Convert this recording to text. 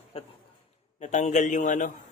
Natanggal yung ano.